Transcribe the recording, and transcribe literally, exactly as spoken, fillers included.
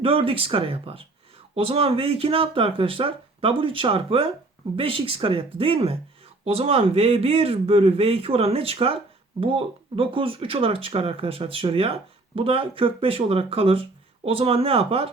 dört x kare yapar. O zaman V iki ne yaptı arkadaşlar? W çarpı beş x kare yaptı değil mi? O zaman V bir bölü V iki oranı ne çıkar? Bu dokuz üç olarak çıkar arkadaşlar dışarıya. Bu da kök beş olarak kalır. O zaman ne yapar?